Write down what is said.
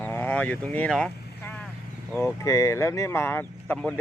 อ๋อ อยู่ตรงนี้เนาะ ค่ะ โอเค แล้วนี่มาตำบล